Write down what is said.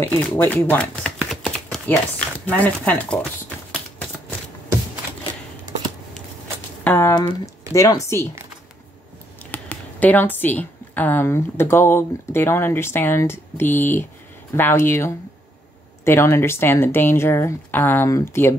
What you want. Yes, Nine of Pentacles. They don't see. They don't see the gold. They don't understand the value. They don't understand the danger, the